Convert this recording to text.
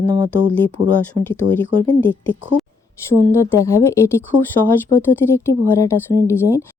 মতো উল দিয়ে পুরো আসনটি তৈরি করবেন, দেখতে খুব সুন্দর দেখাবে। এটি খুব সহজ পদ্ধতির একটি ভরাট আসনের ডিজাইন।